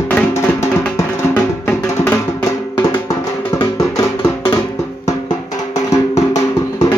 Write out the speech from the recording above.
(no speech)